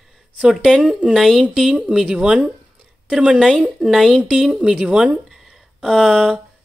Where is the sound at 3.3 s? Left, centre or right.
Centre.